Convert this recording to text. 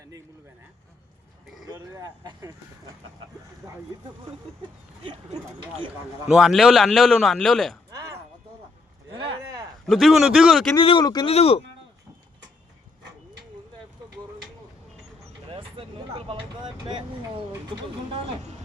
నువ్వు అనలేవులే, అనలేవులే, నువ్వు అనలేవులే. నువ్వు దిగు, నువ్వు దిగు, కింది దిగు, నువ్వు కింది దిగు.